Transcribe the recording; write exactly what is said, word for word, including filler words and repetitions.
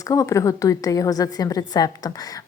Обов'язково приготуйте його за цим рецептом.